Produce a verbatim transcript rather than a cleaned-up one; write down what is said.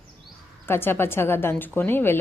కచ్చాపచ్చాగా దంచుకొని.